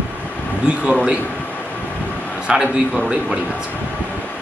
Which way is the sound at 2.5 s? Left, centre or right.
Centre.